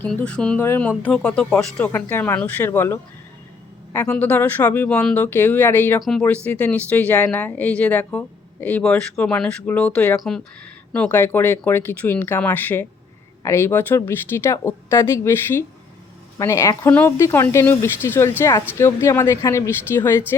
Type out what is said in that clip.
কিন্তু সুন্দরের মধ্যেও কত কষ্ট ওখানকার মানুষের বলো। এখন তো ধরো সবই বন্ধ, কেউই আর এই রকম পরিস্থিতিতে নিশ্চয়ই যায় না। এই যে দেখো, এই বয়স্ক মানুষগুলোও তো এরকম নৌকায় করে করে কিছু ইনকাম আসে। আর এই বছর বৃষ্টিটা অত্যাধিক বেশি, মানে এখনও অবধি কন্টিনিউ বৃষ্টি চলছে। আজকে অবধি আমাদের এখানে বৃষ্টি হয়েছে।